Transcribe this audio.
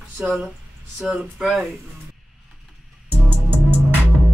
Celebrate.